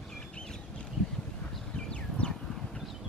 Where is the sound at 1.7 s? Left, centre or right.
Centre.